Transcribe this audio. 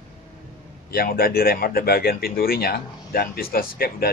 Yang udah diremer di bagian pinturinya dan piston skep udah